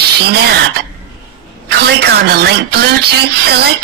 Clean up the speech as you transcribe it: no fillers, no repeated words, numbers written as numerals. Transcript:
Machine app. Click on the link Bluetooth select.